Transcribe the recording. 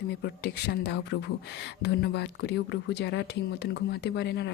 তুমি প্রোটেকশান দাও প্রভু, ধন্যবাদ করি। ও প্রভু, যারা ঠিক মতন ঘুমাতে পারে না।